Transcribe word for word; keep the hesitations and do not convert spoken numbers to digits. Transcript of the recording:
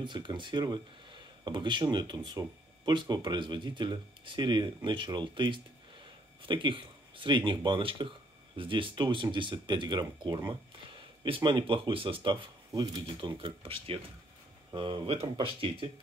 Консервы, обогащенные тунцом, польского производителя серии Natural Taste, в таких средних баночках. Здесь сто восемьдесят пять грамм корма. Весьма неплохой состав. Выглядит он как паштет. В этом паштете